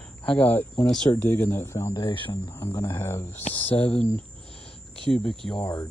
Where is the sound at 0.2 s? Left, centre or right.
Centre.